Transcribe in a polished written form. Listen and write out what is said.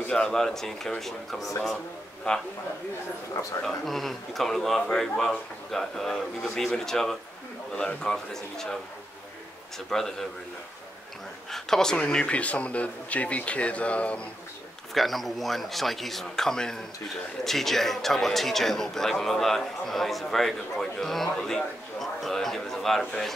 We got a lot of team chemistry. We coming along. Huh? I'm sorry. We coming along very well. We believe in each other. We got a lot of confidence in each other. It's a brotherhood right now. Right. Talk about some of the new people, some of the JV kids. I forgot number one. He's like he's coming. TJ. TJ. Talk about TJ a little bit. I like him a lot. He's a very good point guard, elite. Give us a lot of passes.